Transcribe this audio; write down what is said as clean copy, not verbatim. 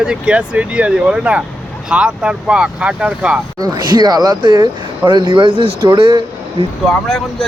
Cash ready আছে, বলে না হাত আর পা, খাট আর খা। কি হালাতে মানে লিভাইসের স্টোরে। তো আমরা এখন।